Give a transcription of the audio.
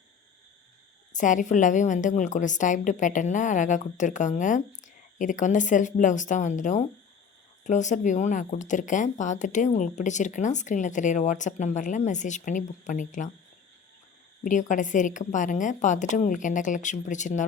சாரீ ஃபுல்லாகவே வந்து உங்களுக்கு ஒரு ஸ்ட்ரைப்டு பேட்டர்னில் அழகாக கொடுத்துருக்காங்க. இதுக்கு வந்து செல்ஃப் ப்ளவுஸ் தான் வந்துடும். க்ளோசர் வியூவும் நான் கொடுத்துருக்கேன். பார்த்துட்டு உங்களுக்கு பிடிச்சிருக்குன்னா ஸ்க்ரீனில் தெரியிற வாட்ஸ்அப் நம்பரில் மெசேஜ் பண்ணி புக் பண்ணிக்கலாம். வீடியோ கடைசி வரைக்கும் பாருங்கள். பார்த்துட்டு உங்களுக்கு எந்த கலெக்ஷன் பிடிச்சிருந்தாலும்.